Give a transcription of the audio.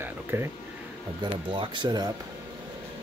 Okay, I've got a block set up.